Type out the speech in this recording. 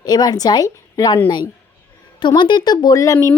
এবার যাই রান্নায়। তোমাদের তো বললামই।